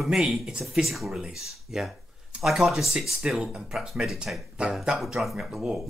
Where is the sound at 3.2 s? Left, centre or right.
Centre.